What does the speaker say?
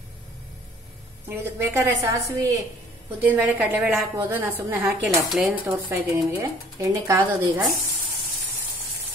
ನೀವು ಇದಕ್ಕೆ ಬೇಕಾದ್ರೆ ಸಾಸಿವೆ, ಉದ್ದಿನಬೇಳೆ, ಕಡಲೆಬೇಳೆ ಹಾಕ್ಬೋದು. ನಾನು ಸುಮ್ಮನೆ ಹಾಕಿಲ್ಲ, ಪ್ಲೇನ್ ತೋರಿಸ್ತಾ ಇದ್ದೀನಿ ನಿಮಗೆ. ಎಣ್ಣೆ ಕಾದೋದು ಈಗ.